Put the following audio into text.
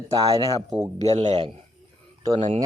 ตายนะครับ ปลูกเดือนแรก ต้นนั้น